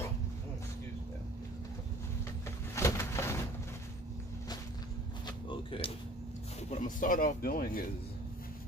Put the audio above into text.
Excuse me. Okay, so what I'm gonna start off doing is